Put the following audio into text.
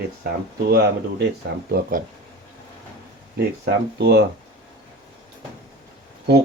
ขสามตัวมาดูเลขสามตัวก่อน เลขสามตัว 6